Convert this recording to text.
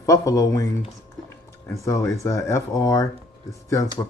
Fuffalo wings. And so it's a FR, it stands for